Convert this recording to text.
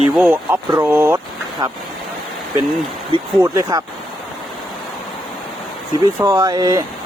รีโวออฟโรดครับ เป็นบิ๊กฟูดเลยครับ สีไปซอย